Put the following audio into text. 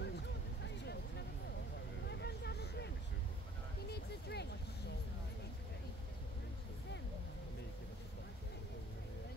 He needs a drink.